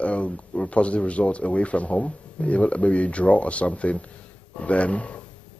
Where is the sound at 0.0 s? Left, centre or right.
Left.